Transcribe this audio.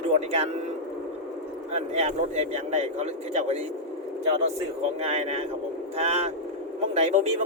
ดวกในการ อันแอบรถแอบหยังได้เขาเจ้าก็สิจอดรถซื้อของง่ายนะครับผมถ้าหมองใดบ่มี